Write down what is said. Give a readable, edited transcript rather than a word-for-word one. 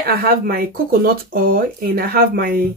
I have my coconut oil and I have my